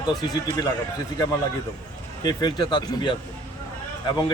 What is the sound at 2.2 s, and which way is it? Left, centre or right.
A man's voice, centre.